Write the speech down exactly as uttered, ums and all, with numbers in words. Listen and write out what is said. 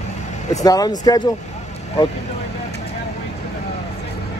It's not on the schedule? Okay.